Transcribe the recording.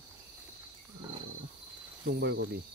농발거비.